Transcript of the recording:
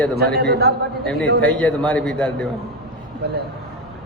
તો મારી ફી એમ નહીં થઈ જાય તો મારી ફી તારે દેવાની. ભલે.